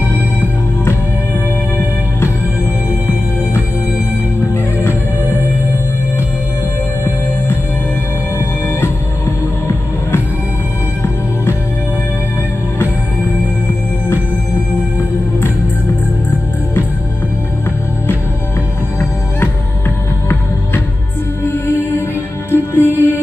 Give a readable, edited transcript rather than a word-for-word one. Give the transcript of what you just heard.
(no speech)